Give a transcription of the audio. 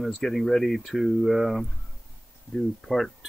Is getting ready to do part